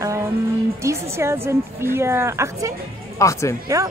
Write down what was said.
Dieses Jahr sind wir 18. 18. Ja,